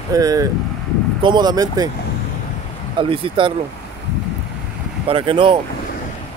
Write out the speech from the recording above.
cómodamente al visitarlo, para que no